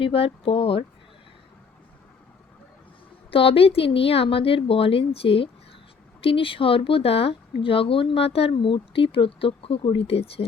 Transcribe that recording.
করিবার পর তবে তিনি আমাদের বলেন যে তিনি সর্বদা জগন্মাতার মূর্তি প্রত্যক্ষ করিতেছেন।